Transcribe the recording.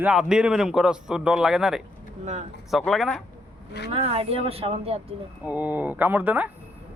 হাত দিয়ে এরম এরম করস, তোর ডর লাগে না রে? না। চক লাগে না? না, আইডি আবার সাবান দিয়ে হাত দিল। ও, কামড় দে না?